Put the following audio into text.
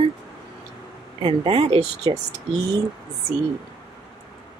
And that is just easy.